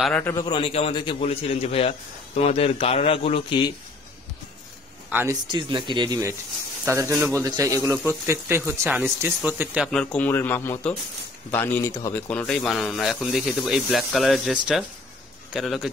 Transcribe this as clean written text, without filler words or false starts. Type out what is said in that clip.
গারাটার ব্যাপারে অনেকে আমাদেরকে বলেছিলেন যে ভাইয়া তোমাদের গারাগুলো কি আনস্টিচ নাকি রেডিমেড? তাদের জন্য বলতে চাই এগুলো প্রত্যেকটাই হচ্ছে আনস্টিচ, প্রত্যেকটা আপনার কোমরের মাপ মতো বানিয়ে নিতে হবে, কোনোটাই বানানো না। এখন দেখিয়ে দেবো এই ব্ল্যাক কালারের ড্রেসটা ক্যাটালগে।